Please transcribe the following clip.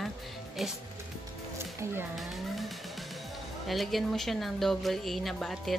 Is, ayan. Lalagyan mo siya ng double A na battery.